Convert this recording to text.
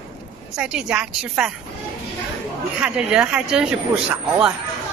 在这家吃饭，你看这人还真是不少啊。